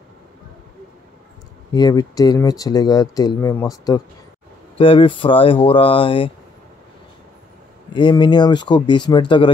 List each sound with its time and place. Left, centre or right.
1.7 s speech: centre
7.9 s speech: centre